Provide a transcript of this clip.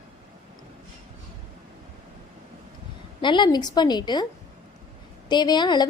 நல்லா மிக்ஸ் பண்ணிவிட்டு தேவையான அளவு